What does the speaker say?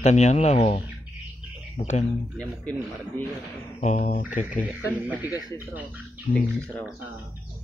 Pertanian lah oh. Bukan. Ya mungkin Mardi. Oh, okey. Kan P3C Sarawak. Sarawak. Ah.